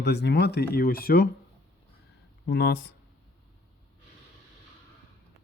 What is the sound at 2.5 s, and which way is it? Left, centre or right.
Speech, left.